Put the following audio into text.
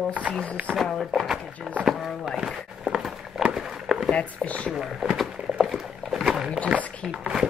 All Caesar salad packages are alike. That's for sure. So we just keep